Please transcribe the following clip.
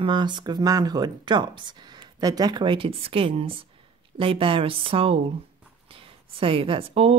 Mask of manhood drops. Their decorated skins lay bare a soul. So that's all.